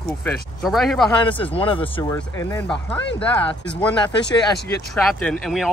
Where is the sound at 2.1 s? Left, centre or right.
Centre.